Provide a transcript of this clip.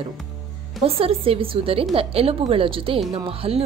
ಮೊಸರು ಸೇವಿಸುವುದರಿಂದ ಎಲುಬುಗಳ ಜೊತೆ ನಮ್ಮ ಹಲ್ಲು.